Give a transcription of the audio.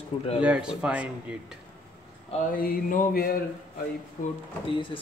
Let's find it. I know where I put these.